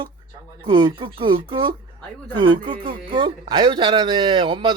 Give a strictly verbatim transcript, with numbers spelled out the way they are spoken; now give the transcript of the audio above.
꾹꾹꾹꾹. 아이고 잘하네. 꾹꾹꾹꾹. 아유, 잘하네. 엄마.